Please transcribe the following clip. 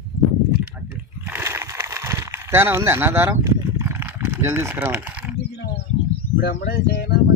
తేనా ఉందా నా దారం? జల్దీ తీసుకురా మరి. ఇప్పుడు.